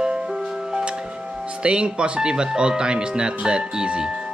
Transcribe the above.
Staying positive at all time is not that easy.